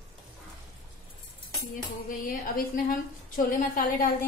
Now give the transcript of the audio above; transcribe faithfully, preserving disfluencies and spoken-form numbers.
ये हो गई है। अब इसमें हम छोले मसाले डाल देंगे।